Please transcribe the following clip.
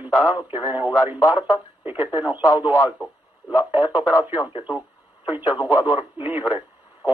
Años que viene a jugar en Barça y que tiene un saldo alto. Esta operación que tú fichas un jugador libre.